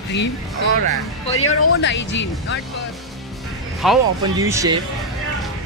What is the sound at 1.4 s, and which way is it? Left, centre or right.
Speech, left.